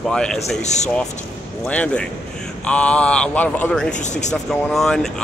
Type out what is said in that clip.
By as a soft landing. A lot of other interesting stuff going on.